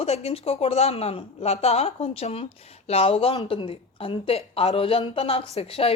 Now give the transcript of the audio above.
తగ్గించుకోకూడదా అన్నాను. లత కొంచెం లావుగా ఉంటుంది. అంతే, ఆ రోజంతా నాకు శిక్ష.